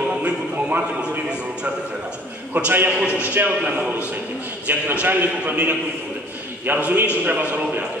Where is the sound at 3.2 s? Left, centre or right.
Right.